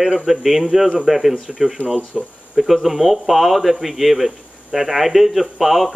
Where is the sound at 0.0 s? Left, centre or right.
Centre.